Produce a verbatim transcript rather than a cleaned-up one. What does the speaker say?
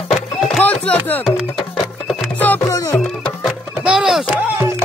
Kontrater. Saprana. Barrage.